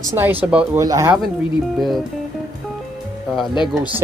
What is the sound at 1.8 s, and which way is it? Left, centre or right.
Speech, centre.